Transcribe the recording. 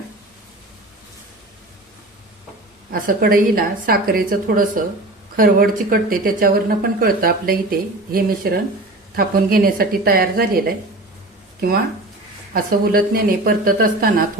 असं कढईला साखरेचं थोडंसं खरवड चिकटते, त्याच्यावरनं पण कळतं आपल्या इथे हे मिश्रण थापून घेण्यासाठी तयार झालेलं आहे. किंवा असं उलटण्याने परतत असताना.